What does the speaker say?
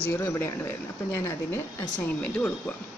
0 ഇവിടെയാണ് വരുന്നത്. അപ്പം ഞാൻ അതിന് അസൈൻമെൻറ്റ് കൊടുക്കുക.